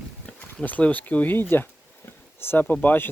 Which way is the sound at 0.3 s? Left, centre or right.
Centre.